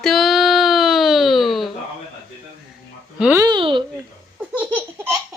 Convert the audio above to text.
তো।